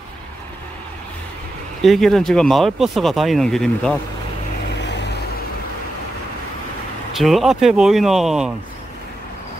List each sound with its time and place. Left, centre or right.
1.8 s speech: centre
4.8 s vehicle: left
7.2 s speech: centre